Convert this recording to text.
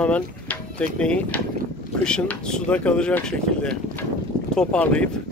Hemen tekneyi kışın suda kalacak şekilde toparlayıp.